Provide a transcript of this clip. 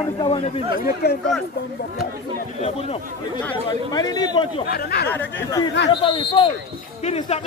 Referee foul. Didn't stop.